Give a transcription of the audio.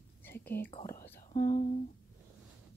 3개 걸어서.